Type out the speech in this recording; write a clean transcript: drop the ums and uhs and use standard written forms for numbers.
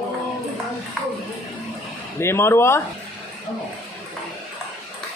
5-2.